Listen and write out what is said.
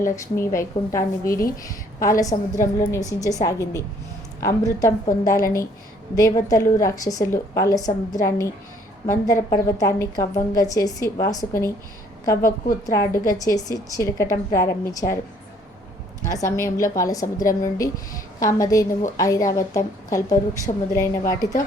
లక్ష్మి వైకుంఠాన్ని వీడి పాలసముద్రంలో నివసించసాగింది. అమృతం పొందాలని దేవతలు రాక్షసులు పాలసముద్రాన్ని మందర పర్వతాన్ని కవ్వంగా చేసి వాసుకుని కవ్వకు త్రాడుగా చేసి చిలకటం ప్రారంభించారు. ఆ సమయంలో పాలసముద్రం నుండి కామధేనువు, ఐరావతం, కల్పవృక్షం మొదలైన వాటితో.